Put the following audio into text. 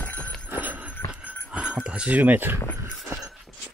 あと80メートル。